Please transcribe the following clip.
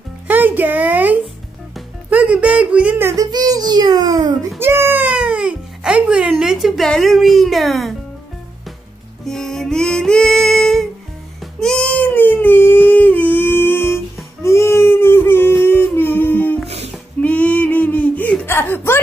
Hi guys! Welcome back with another video! Yay! I'm gonna learn to ballerina.